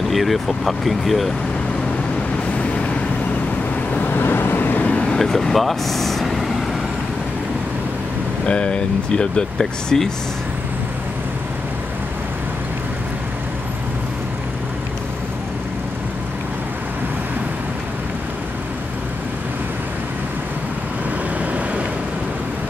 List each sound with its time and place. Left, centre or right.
0.1 s speech: centre
3.9 s vehicle: left
4.9 s vehicle: centre
5.2 s vehicle: centre
8.5 s speech: left